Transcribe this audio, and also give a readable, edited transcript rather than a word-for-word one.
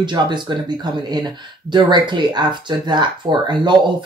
Job is going to be coming in directly after that for a lot of